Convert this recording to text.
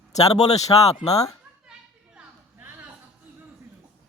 4 বলে 7 না?